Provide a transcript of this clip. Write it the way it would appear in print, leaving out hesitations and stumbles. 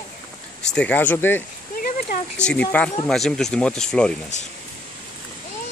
Στεγάζονται, συνυπάρχουν μαζί με τους δημότες Φλώρινας.